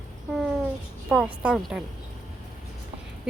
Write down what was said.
పోస్తూ ఉంటాను.